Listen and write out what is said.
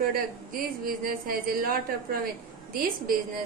Product. This business has a lot of promise. This business.